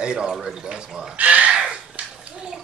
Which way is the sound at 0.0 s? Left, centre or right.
Right.